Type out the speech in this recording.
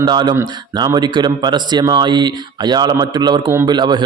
കണ്ടാലും നാം ഒരിക്കലും പരസ്യമായി അയാളെ മറ്റുള്ളവർക്ക് മുമ്പിൽ.